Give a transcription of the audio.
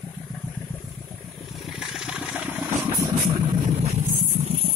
(no speech)